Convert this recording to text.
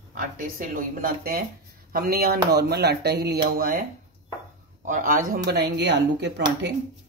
आटे से लोई बनाते हैं। हमने यहाँ नॉर्मल आटा ही लिया हुआ है और आज हम बनाएंगे आलू के परांठे।